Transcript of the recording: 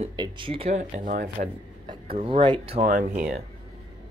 Echuca, and I've had a great time here.